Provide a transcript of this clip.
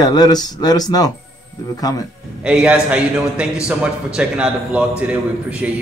Yeah, let us know. Leave a comment. Hey guys, how you doing? Thank you so much for checking out the vlog today. We appreciate you.